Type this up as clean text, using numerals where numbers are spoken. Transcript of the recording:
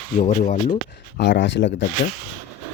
ఎవరి వాళ్ళు ఆ రాశులకు తగ్గ.